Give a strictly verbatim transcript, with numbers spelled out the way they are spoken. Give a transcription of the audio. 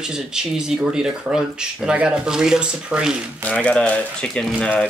Which is a cheesy gordita crunch. And I got a burrito supreme. And I got a chicken uh,